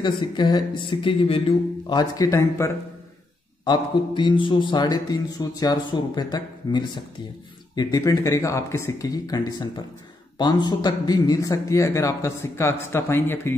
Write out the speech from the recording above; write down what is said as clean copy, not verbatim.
का सिक्का है, इस सिक्के की वैल्यू आज के टाइम पर आपको 300, 350, 400 रुपए तक मिल सकती है। ये डिपेंड करेगा आपके सिक्के की कंडीशन पर। 500 तक भी मिल सकती है अगर आपका सिक्का एक्स्ट्रा फाइन या फिर।